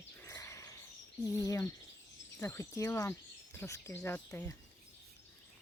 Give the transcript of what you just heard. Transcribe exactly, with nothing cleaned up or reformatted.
І захотіла трошки взяти.